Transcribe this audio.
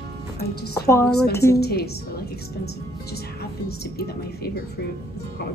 I just have expensive taste, but like expensive. It just happens to be that my favorite fruit is a pomegranate.